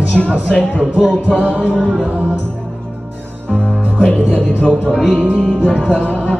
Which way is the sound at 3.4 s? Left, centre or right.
Left.